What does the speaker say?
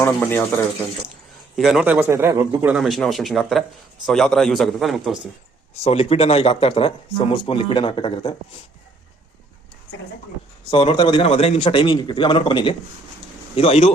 ನೋಡೋಣ ಬನ್ನಿ ಯಾವ ಥರ ಇರುತ್ತೆ ಅಂತ. ಈಗ ನೋಡ್ತಾ ಇರುವ ಸ್ನೇಹಿತರೆ, ರಗ್ಗು ಕೂಡ machine washing machine ಹಾಕ್ತಾರೆ. ಸೊ ಯಾವ ಥರ ಯೂಸ್ ಆಗುತ್ತೆ ಅಂತ ನಿಮ್ಗೆ ತೋರಿಸ್ತೀನಿ. ಸೊ ಲಿಕ್ವಿಡನ್ನು ಈಗ ಹಾಕ್ತಾ ಇರ್ತಾರೆ. So 3 spoon ಲಿಕ್ವಿಡನ್ನು ಹಾಕಬೇಕಾಗಿರುತ್ತೆ. ಸೊ ನೋಡ್ತಾ ಇರೋದು ಈಗ ನಾವು 15 ನಿಮಿಷ ಟೈಮಿಂಗ್ ಇಟ್ಟಿರ್ತೀವಿ. ಆಮೇಲೆ ನೋಡ್ಕೊ ಬನ್ನಿ ಇಲ್ಲಿ. ಇದು 5.